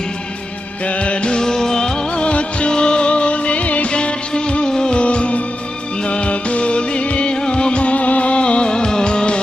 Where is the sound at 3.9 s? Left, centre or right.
Left.